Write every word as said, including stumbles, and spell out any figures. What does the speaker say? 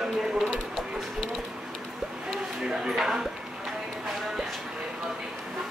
Biar dulu masukinnya.